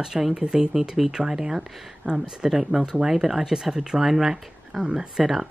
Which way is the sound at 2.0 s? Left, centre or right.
Right.